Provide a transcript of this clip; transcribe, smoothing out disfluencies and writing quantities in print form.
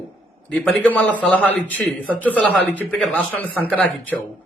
నీ పనికి మళ్ళా సలహాలు ఇచ్చి, సచ్చు సలహాలు ఇచ్చి ఇప్పటికే రాష్ట్రాన్ని సంకనాకిచ్చావు.